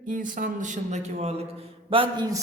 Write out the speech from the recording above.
İnsan dışındaki varlık. Ben insan.